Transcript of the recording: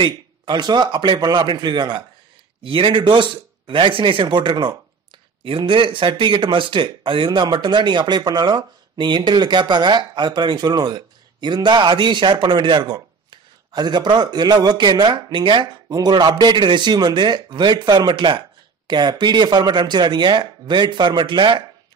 Also apply பண்ணலாம் அப்படின்னு சொல்லியிருக்காங்க. 2 டோஸ் வேக்சினேஷன் போட்டிருக்கணும், இருந்து சர்டிஃபிகேட் மஸ்ட்டு. அது இருந்தால் மட்டும்தான் நீங்கள் அப்ளை பண்ணாலும் நீங்கள் இன்டர்வியூவில் கேட்பாங்க, அது நீங்கள் சொல்லணும். அது இருந்தால் அதையும் ஷேர் பண்ண வேண்டியதாக இருக்கும். அதுக்கப்புறம் இதெல்லாம் ஓகேன்னா நீங்கள் உங்களோட அப்டேட்டட் ரெஸ்யூம் வந்து வேர்ட் ஃபார்மெட்டில், பிடிஎஃப் ஃபார்மேட் அனுப்பிச்சிடாதீங்க, வேர்ட் ஃபார்மேட்டில்.